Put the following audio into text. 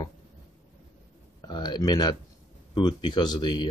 It may not boot because of the